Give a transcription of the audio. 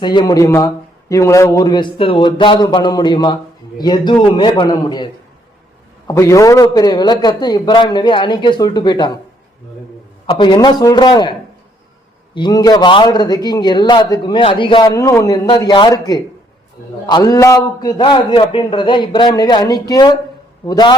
செய்ய முடியுமா? இவங்கள ஒரு விஷயத்தை ஒதாவது பண்ண முடியுமா? எதுவுமே பண்ண முடியாது. அப்ப எவ்வளவு பெரிய விளக்கத்தை இப்ராஹிம் நபி அன்னைக்கே சொல்லிட்டு போயிட்டாங்க. அப்ப என்ன சொல்றாங்க? இங்க வாழ்றதுக்கு இங்க எல்லாத்துக்குமே அதிகாரம்னு ஒண்ணு இருந்தா அது யாருக்கு? அல்லாவுக்கு தான் அது அப்படின்றத இப்ராஹிம் நபி அன்னைக்கே.